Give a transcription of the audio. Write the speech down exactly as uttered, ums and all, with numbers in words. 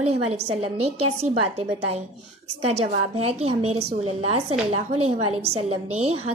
अलैहि वसल्लम ने कैसी बातें बताई? इसका जवाब है कि हमें रसूलुल्लाह सल्लल्लाहु अलैहि वसल्लम ने।